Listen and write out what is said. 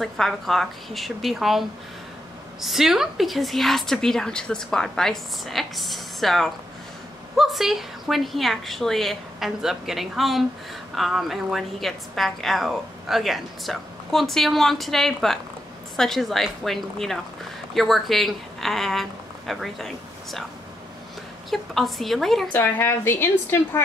Like 5 o'clock. He should be home soon because he has to be down to the squad by 6. So we'll see when he actually ends up getting home and when he gets back out again. So won't see him long today, but such is life when, you know, you're working and everything. So yep, I'll see you later. So I have the Instant Pot.